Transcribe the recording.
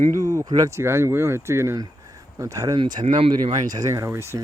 앵두 군락지가 아니고요. 이쪽에는 다른 잣나무들이 많이 자생을 하고 있습니다.